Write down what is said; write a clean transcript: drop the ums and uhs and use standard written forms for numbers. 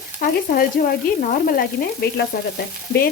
ಹಾಗೆ ಸಹಜವಾಗಿ ನಾರ್ಮಲ್ ಆಗಿಯೇ ವೆಯ್ಟ್ ಲಾಸ್ ಆಗುತ್ತೆ. ಬೇರೆ.